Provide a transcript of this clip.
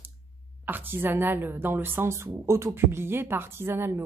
Artisanal dans le sens où auto-publié, pas artisanal mais